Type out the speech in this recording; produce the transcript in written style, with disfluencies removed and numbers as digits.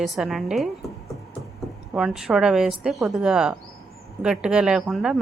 వేసానండి. వంట సోడా వేస్తే కొద్దిగా గట్టిగా లేకుండా.